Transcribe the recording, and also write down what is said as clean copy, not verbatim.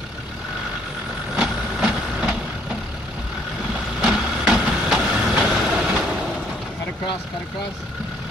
Cut across, cut across.